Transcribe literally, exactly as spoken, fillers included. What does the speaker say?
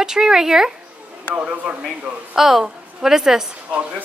A tree right here? No, those are mangoes. Oh, what is this? Oh, this.